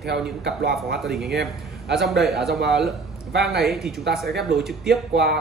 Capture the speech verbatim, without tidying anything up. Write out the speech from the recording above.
Theo những cặp loa phòng hát gia đình anh em. À, dòng đẩy à, dòng à, vang này thì chúng ta sẽ ghép nối trực tiếp qua.